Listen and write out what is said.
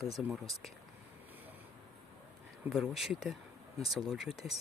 Заморозки. Вирощуйте, насолоджуйтесь.